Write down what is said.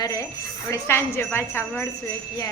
ઘરે. આપણે સાંજે પાછા મળશું એક.